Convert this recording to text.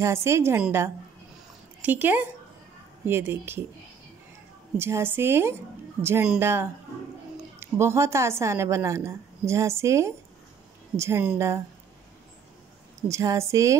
झ से झंडा। ठीक है, ये देखिए झ से झंडा, बहुत आसान है बनाना। झ से झंडा, झ से।